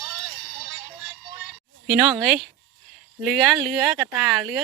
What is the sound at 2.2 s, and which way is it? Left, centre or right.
Speech, centre.